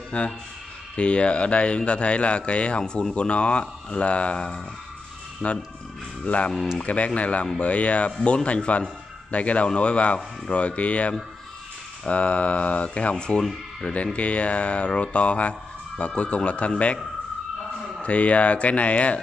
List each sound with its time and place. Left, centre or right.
0.1 s speech: left
2.8 s speech: centre
13.4 s speech: centre
14.1 s speech: left
18.0 s speech: left